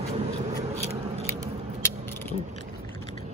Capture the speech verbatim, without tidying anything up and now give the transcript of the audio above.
Ooh.